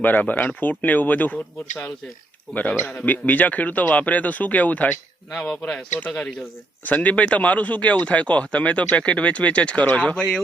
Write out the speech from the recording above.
બરાબર. અને ફૂટ ને એવું બધું? ફૂટ બૂટ સારું છે. બરાબર. બીજા ખેડૂતો વાપરે તો શું કેવું થાય? ના, વપરાય, 100% રિઝલ્ટ છે. સંદીપભાઈ, તમારું શું કેવું થાય કહો? તમે તો પેકેટ વેચ વેચ જ કરો છો. ભાઈ.